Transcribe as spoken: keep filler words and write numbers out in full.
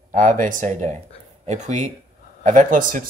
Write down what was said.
A, B, C, D. Et puis, avec la